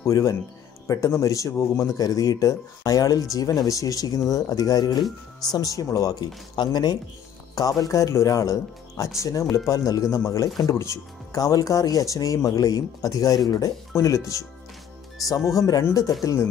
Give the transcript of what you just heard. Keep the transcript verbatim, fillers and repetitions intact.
ഒരുവൻ പെട്ടെന്ന് മരിച്ചു പോകുമെന്ന് കരുതിയിട്ട് അയാളിൽ ജീവൻ അവശേഷിക്കുന്നത് അധികാരികളിൽ സംശയമുളവാക്കി. അങ്ങനെ കാവൽക്കാരിലൊരാൾ അച്ഛന് മുലപ്പാൽ നൽകുന്ന മകളെ കണ്ടുപിടിച്ചു. കാവൽക്കാർ ഈ അച്ഛനെയും മകളെയും അധികാരികളുടെ മുന്നിലെത്തിച്ചു. സമൂഹം രണ്ട് തട്ടിൽ നിന്ന്.